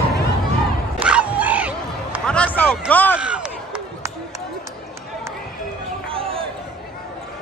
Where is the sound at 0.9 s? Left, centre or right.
Centre.